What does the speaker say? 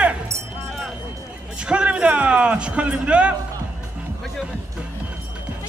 축하드립니다. 축하드립니다.